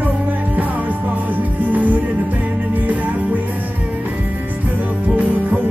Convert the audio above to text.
Drove that car as far as we could and abandoned it out west. Stood up on the